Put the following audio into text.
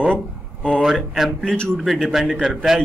और एम्पलीट्यूड पे डिपेंड करता है।